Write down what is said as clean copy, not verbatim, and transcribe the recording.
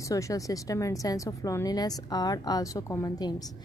Social system and sense of loneliness are also common themes.